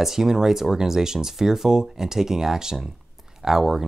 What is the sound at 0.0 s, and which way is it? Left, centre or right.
Speech, centre.